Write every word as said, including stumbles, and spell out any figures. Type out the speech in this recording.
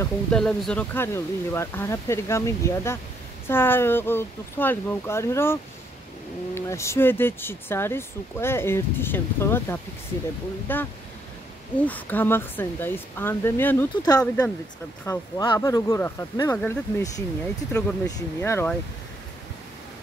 ხო უტელევიზორო ქალი ვარ, არაფერი გამიგია და თვალი მოვკარი, რომ შვედეთშიც არის უკვე ერთი შემთხვევა დაფიქსირებული და უფ, გამახსენდა ის პანდემია, ნუ თუ თავიდან ვიწყებთ ხალხო, აბა როგორ ახართ? მე მაგალითად მეშინია, იცით როგორ მეშინია, რომ აი.